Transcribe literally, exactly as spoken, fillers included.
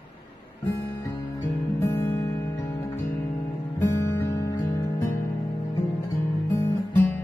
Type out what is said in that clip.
(no speech)